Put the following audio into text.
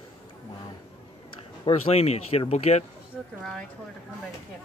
Wow. Where's Lainey? Did you get her book yet? She's looking around. I told her to come by the cafe.